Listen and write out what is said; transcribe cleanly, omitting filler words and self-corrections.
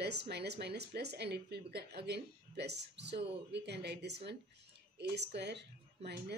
Plus minus minus plus, and it will become again plus. So we can write this one a square minus.